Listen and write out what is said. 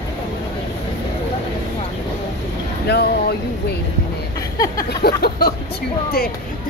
No, you wait a minute. Don't you dare.